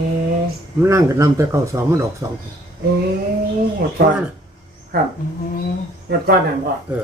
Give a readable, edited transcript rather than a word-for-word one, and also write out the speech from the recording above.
มันนั่งกันนำแต่92มันออก26 หมดก่อนครับหมดก่อนนั่นพ่อ